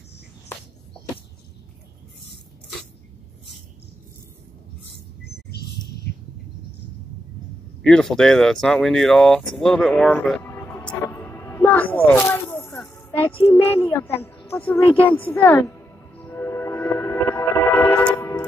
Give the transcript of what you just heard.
Beautiful day though. It's not windy at all. It's a little bit warm, but Master Skywalker, there are too many of them. What are we going to do?